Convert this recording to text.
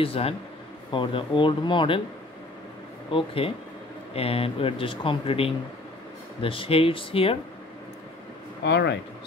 Design for the old model. Okay, and we're just completing the shades here. All right,